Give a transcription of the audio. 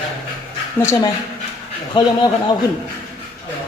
ไม่ใช่ไหม เขายังไม่เอาคันเอาขึ้น